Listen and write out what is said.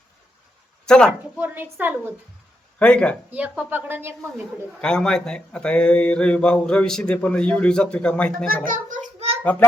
चला. पोर नाही चालवत. होय का? एक पप्पाकडं आणि एक मम्मीकडे. काय माहित नाही आता हे रवी भाऊ, रवी शिंदे पण व्हिडिओ जातोय का माहित नाही मला. आपल्या.